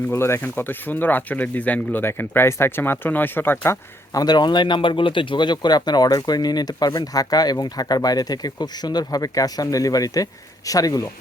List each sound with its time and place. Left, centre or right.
0.1 s speech: left
4.1 s speech: left